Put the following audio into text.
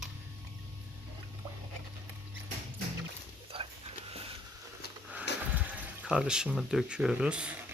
Karışımı döküyoruz.